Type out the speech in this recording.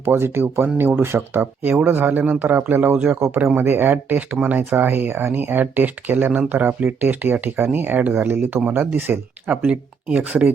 Positive पण निवडू शकता. एवढं झाल्यानंतर आपल्याला उजव्या कोपऱ्यामध्ये ॲड टेस्ट म्हणायचं आहे आणि ॲड टेस्ट केल्यानंतर आपली टेस्ट या ठिकाणी ॲड झालेली तुम्हाला दिसेल. आपली एक्सरे.